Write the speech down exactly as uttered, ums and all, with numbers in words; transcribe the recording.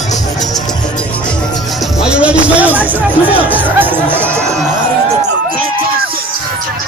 Are you ready, ma'am? Come on.